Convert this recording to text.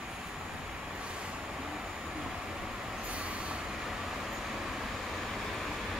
(no speech)